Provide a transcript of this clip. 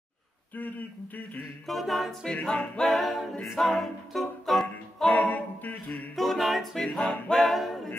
Good night, sweetheart, well, it's time to go home. Good night, sweetheart, well, it's